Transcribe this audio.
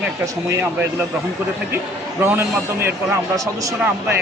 একটা সময়ে আমরা এগুলো গ্রহণ করে থাকি। গ্রহণের মাধ্যমে এরপরে আমরা সদস্যরা আমরা।